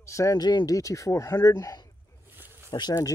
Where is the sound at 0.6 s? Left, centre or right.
Left.